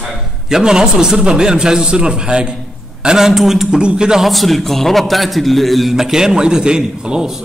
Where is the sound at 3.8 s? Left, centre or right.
Centre.